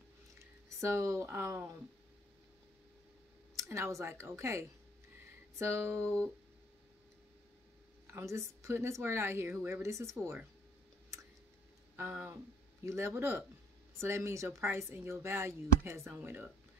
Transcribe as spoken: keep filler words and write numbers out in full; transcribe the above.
So, um, and I was like, okay. So I'm just putting this word out here, whoever this is for. Um, you leveled up. So that means your price and your value has done went up.